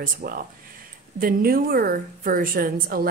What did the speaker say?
As well. The newer versions,